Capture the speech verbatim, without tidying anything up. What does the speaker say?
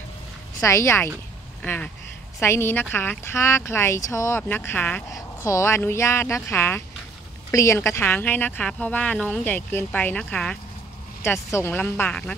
ไซส์ใหญ่อ่าไซส์นี้นะคะ ถ้าใครชอบนะคะ ขออนุญาตนะคะ เปลี่ยนกระถางให้นะคะ เพราะว่าน้องใหญ่เกินไปนะคะ จะส่งลำบากนะ